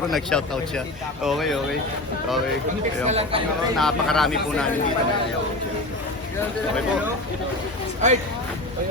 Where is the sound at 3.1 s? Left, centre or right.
Centre.